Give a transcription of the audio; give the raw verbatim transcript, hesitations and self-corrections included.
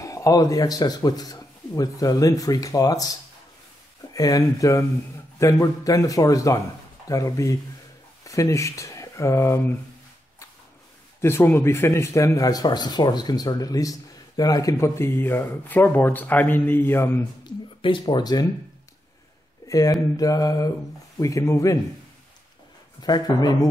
All of the excess with, with uh, lint-free cloths, and um, then we're then the floor is done. That'll be finished. Um, this room will be finished then, as far as the floor is concerned, at least. Then I can put the uh, floorboards, I mean the um, baseboards in, and uh, we can move in. In fact, we may move.